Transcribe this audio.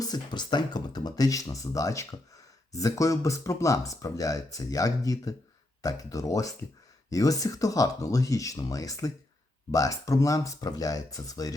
Досить простенька математична задачка, з якою без проблем справляються як діти, так і дорослі. І усі, хто гарно логічно мислить, без проблем справляється з вирішенням.